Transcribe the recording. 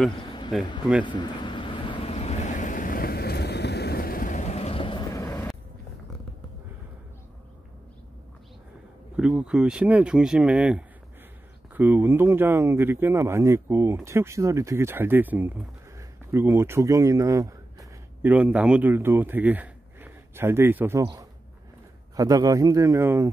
네, 구매했습니다. 그리고 그 시내 중심에 그 운동장들이 꽤나 많이 있고 체육시설이 되게 잘 되어 있습니다. 그리고 뭐 조경이나 이런 나무들도 되게 잘 되어 있어서 가다가 힘들면.